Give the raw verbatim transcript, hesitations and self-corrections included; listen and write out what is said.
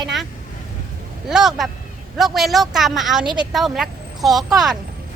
นะ โรคแบบโรคเวรโรคกรรมมาเอานี้ไปต้มแล้วขอก่อน